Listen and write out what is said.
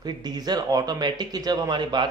फिर diesel automatic की जब हमारी बात